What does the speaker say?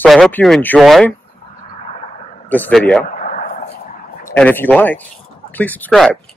So I hope you enjoy this video, and if you like, please subscribe.